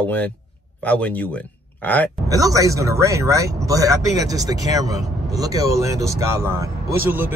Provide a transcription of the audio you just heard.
Win. If I win, you win. All right? It looks like it's gonna rain, right? But I think that's just the camera. But look at Orlando skyline. I wish it was a little bit.